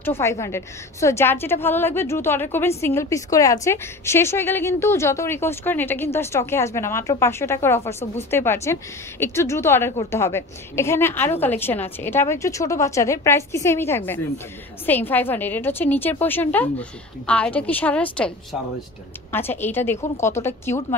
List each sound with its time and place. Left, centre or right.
0.0 s a woman's voice: centre